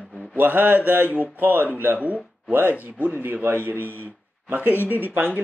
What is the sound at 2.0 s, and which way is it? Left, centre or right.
A man's voice, right.